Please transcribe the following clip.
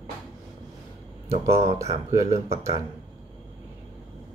แล้วก็ถามเพื่อนเรื่องประกัน